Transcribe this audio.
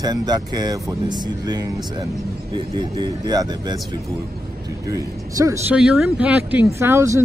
Tender care for the seedlings, and they are the best people to do it. So you're impacting thousands.